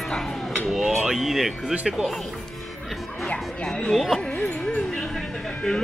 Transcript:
おお、いいね。崩してこう。いやいや。お。